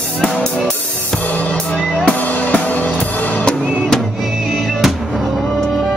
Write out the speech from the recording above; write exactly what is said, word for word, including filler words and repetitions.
(no speech)